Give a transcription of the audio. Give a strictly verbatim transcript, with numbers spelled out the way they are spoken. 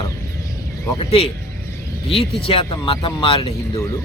ఒకటి భీతి చేత మతం మారిన హిందువులు.